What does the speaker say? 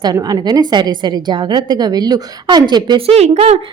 అనగానే సరే సరే జాగ్రత్తగా వెళ్ళు అని చెప్పేసి ఇంకా.